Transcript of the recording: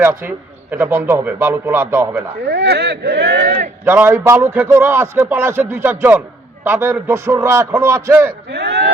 আছি, এটা বন্ধ হবে, বালু তোলা আর দেওয়া হবে না। যারা এই বালু খেকোরা আজকে পালাইছে দুই চারজন, তাদের দোসররা এখনো আছে।